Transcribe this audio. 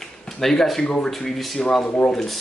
Now you guys can go over to EDC Around the World and